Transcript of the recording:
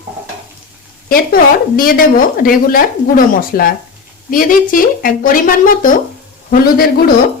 এরপর দিয়ে দেব রেগুলার গুঁড়ো মশলা। দিয়ে দিচ্ছি এক পরিমাণ মতো হলুদের গুঁড়ো।